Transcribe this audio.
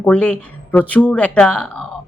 করলে প্রচুর একটা।